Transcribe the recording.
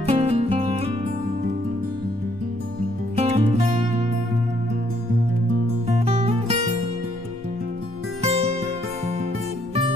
(no speech)